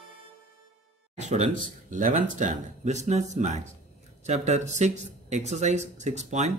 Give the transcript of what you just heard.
Students, 11th standard, Business Maths, Chapter 6, Exercise 6.